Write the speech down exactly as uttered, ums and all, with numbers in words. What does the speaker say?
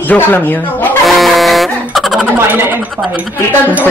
Joke lang yun. Huwag kumain ng egg pie. Tita, gusto ko.